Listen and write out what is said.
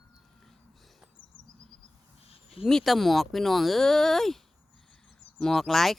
มีแต่หมอกพี่น้องเอ้ย หมอกหลาย